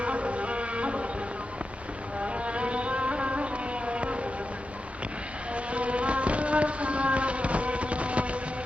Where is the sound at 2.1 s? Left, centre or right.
Right.